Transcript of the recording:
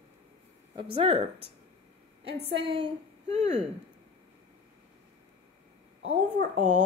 Observed and saying, overall,